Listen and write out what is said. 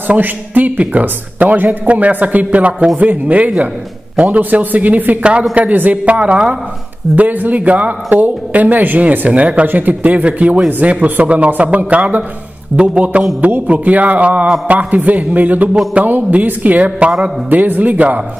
Típicas. Então a gente começa aqui pela cor vermelha, onde o seu significado quer dizer parar, desligar ou emergência, né? Que a gente teve aqui o exemplo sobre a nossa bancada do botão duplo, que a parte vermelha do botão diz que é para desligar.